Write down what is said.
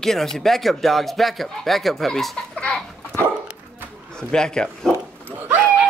Get him. Say, back up, dogs. Back up. Back up, puppies. So back up.